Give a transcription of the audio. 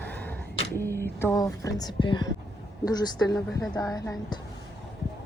І то, в принципі, дуже стильно виглядає, гляньте.